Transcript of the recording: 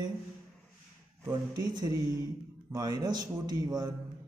23 minus 41.